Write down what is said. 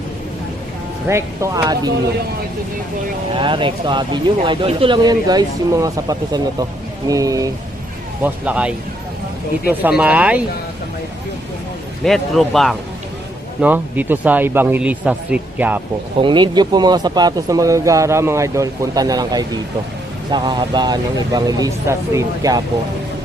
Recto Avenue. Ah, Recto Avenue, mga idol. Ito lang yan guys, yung mga sapatusan na to ni Boss Lakay. Dito sa may Metrobank, no? Dito sa Evangelista Street, Quiapo. Kung need nyo po mga sapatos na mga gara, mga idol, punta na lang kayo dito sa kahabaan ng Evangelista Street, Quiapo.